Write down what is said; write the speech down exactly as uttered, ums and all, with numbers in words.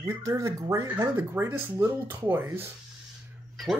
They're the great, one of the greatest little toys. Toy